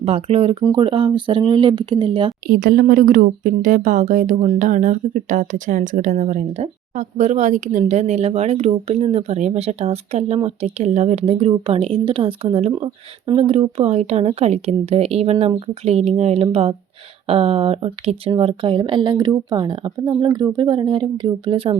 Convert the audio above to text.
ബാക്കിയുള്ളവർക്കും അവസരങ്ങൾ ലഭിക്കുന്നില്ല. ഇതെല്ലാം ഒരു ഗ്രൂപ്പിന്റെ ഭാഗമായതുകൊണ്ടാണ് അവർക്ക് കിട്ടാത്ത ചാൻസ് കിട്ടുകയെന്ന് പറയുന്നത്. അക്ബർ വാദിക്കുന്നുണ്ട്, നിലപാട് ഗ്രൂപ്പിൽ നിന്ന് പറയും, പക്ഷേ ടാസ്ക് എല്ലാം ഒറ്റയ്ക്കല്ല വരുന്നത്, ഗ്രൂപ്പാണ്. എന്ത് ടാസ്ക് വന്നാലും നമ്മൾ ഗ്രൂപ്പുമായിട്ടാണ് കളിക്കുന്നത്. ഈവൻ നമുക്ക് ക്ലീനിങ് ആയാലും കിച്ചൺ വർക്കായാലും എല്ലാം ഗ്രൂപ്പാണ്. അപ്പം നമ്മൾ ഗ്രൂപ്പിൽ പറയുന്ന കാര്യം ഗ്രൂപ്പിൽ.